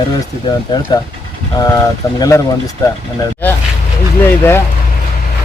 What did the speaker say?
ನೆರವೇರಿಸ್ತಿದ್ದೇವೆ ಅಂತ ಹೇಳ್ತಾ ತಮಗೆಲ್ಲರಿಗೂ ವಂದಿಸ್ತಾ ನನ್ನ ಇಲ್ಲೇ ಇದೆ.